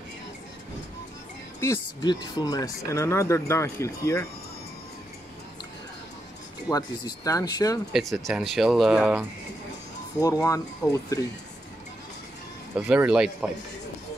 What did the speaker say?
This beautiful mess and another Dunhill here. What is this, Tanshell? It's a Tanshell. Yeah. 4103. A very light pipe.